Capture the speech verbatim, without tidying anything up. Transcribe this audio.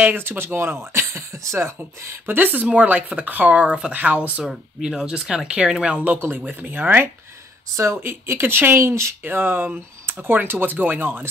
There's too much going on. So, but this is more like for the car or for the house or, you know, just kind of carrying around locally with me. All right. So it, it could change um, according to what's going on.